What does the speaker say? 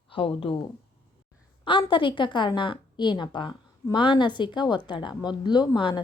ಹೌದು. ಆಂತರಿಕ ಕಾರಣ ಏನಪ್ಪ? ಮಾನಸಿಕ ಒತ್ತಡ. ಮೊದಲು.